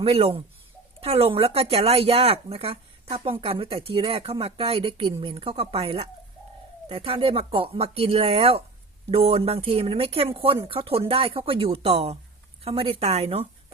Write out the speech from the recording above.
ไม่ลง ถ้าลงแล้วก็จะไล่ยากนะคะ ถ้าป้องกันไว้แต่ทีแรกเข้ามาใกล้ได้กลิ่นเหม็นเขาก็ไปละ แต่ถ้าได้มาเกาะมากินแล้ว โดนบางทีมันไม่เข้มข้นเขาทนได้เขาก็อยู่ต่อเขาไม่ได้ตายเนาะ